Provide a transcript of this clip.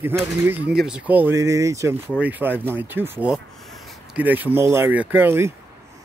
Can help you. You can give us a call at 888-748-5924. Get eggs from Mo, Larry, or Curly.